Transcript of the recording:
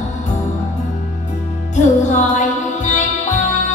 Thử hỏi ngày mai.